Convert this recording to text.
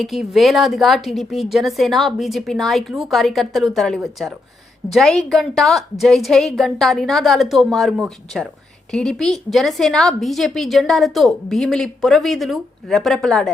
వేలాదిగా TDP, Janasena, BJP నాయకులు, కార్యకర్తలు తరలివచ్చారు. జై గంటా, జై జై గంటా నినాదాలతో మారుమోగించారు. TDP, Janasena, BJP జెండాలతో Bheemili పురవీధులు రెపరెపలాడాయి.